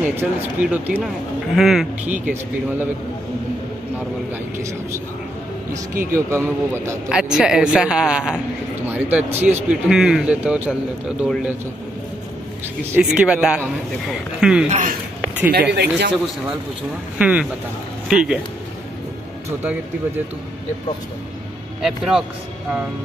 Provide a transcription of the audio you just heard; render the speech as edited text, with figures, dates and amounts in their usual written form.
Natural speed होती है ना, ठीक है स्पीड, मतलब एक नॉर्मल गाय के हिसाब से। इसकी क्यों कम है वो बताता हूँ। अच्छा ऐसा, हाँ। तुम्हारी तो अच्छी है स्पीड, तुम कूद लेते हो, चल लेते हो, दौड़ लेते हो। इसकी बता। देखो। ठीक है। मैं इससे कुछ सवाल पूछूंगा, बताना। ठीक है। सोता कितनी बजे तू? अप्रॉक्स। अप्रॉक्स।